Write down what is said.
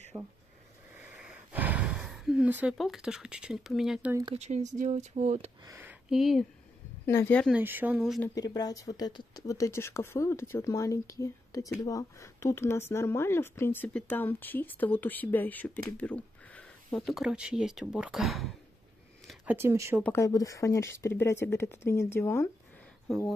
Еще. На своей полке тоже хочу что-нибудь поменять, новенькое что-нибудь сделать, вот. И, наверное, еще нужно перебрать вот эти шкафы, вот эти вот маленькие, вот эти два. Тут у нас нормально, в принципе, там чисто, вот у себя еще переберу. Вот, ну, короче, есть уборка. Хотим еще, пока я буду в шифоньере сейчас перебирать, я говорю, отодвинет диван. Вот.